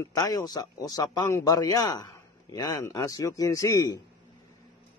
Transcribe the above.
Tayo sa Usapang Barya. Yan, as you can see.